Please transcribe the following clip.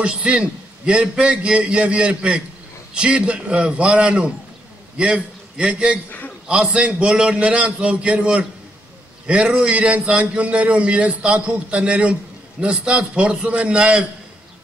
Տավուշցին երբեք եւ երբեք չի վարանում։ Եւ եկեք ասենք բոլոր նրանց, ովքեր որ հեռու իրենց անկյուններում, իրենց տաքուկ տներում նստած փորձում են նաեւ։